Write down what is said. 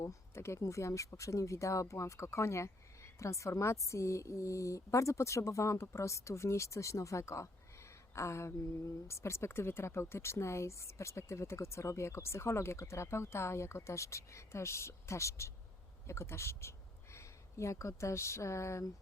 Tak jak mówiłam już w poprzednim wideo, byłam w kokonie transformacji i bardzo potrzebowałam po prostu wnieść coś nowego z perspektywy terapeutycznej, z perspektywy tego, co robię jako psycholog, jako terapeuta, jako też.